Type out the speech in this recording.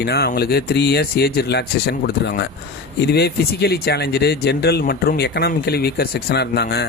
அவங்களுக்கு 3 years age relaxation கொடுத்துருக்காங்க. இதுவே physically challenge, general மற்றும் எக்கனாமிக்கலி வீக்கர் செக்ஷனாக இருந்தாங்க.